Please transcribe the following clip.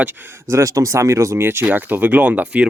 Zresztą sami rozumiecie, jak to wygląda. Firma